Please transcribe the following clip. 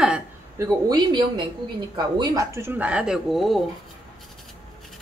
그리고 오이 미역 냉국이니까 오이 맛도 좀 나야 되고.